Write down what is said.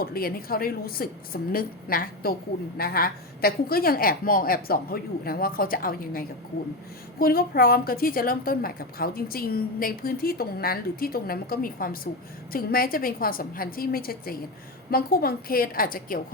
ทเรียนให้เขาได้รู้สึกสำนึกนะตัวคุณนะคะแต่คุณก็ยังแอบมองแอบส่องเขาอยู่นะว่าเขาจะเอายังไงกับคุณ คุณก็พร้อมกับที่จะเริ่มต้นใหม่กับเขาจริง ๆ ในพื้นที่ตรงนั้นหรือที่ตรงนั้นมันก็มีความสุข ถึงแม้จะเป็นความสัมพันธ์ที่ไม่ชัดเจน บางคู่บางเคสอาจจะเกี่ยวข้อง